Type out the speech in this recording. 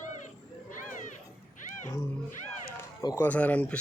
ఒక్కోసారి అనిపిస్తుంది.